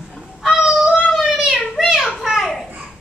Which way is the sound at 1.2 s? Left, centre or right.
Centre.